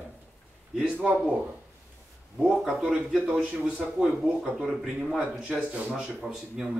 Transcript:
Есть два Бога. Бог, который где-то очень высоко, и Бог, который принимает участие в нашей повседневной